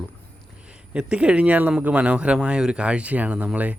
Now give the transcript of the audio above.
എത്തിക്കഴിഞ്ഞാൽ നമുക്ക് മനോഹരമായ ഒരു കാഴ്ചയാണ് നമ്മളെ.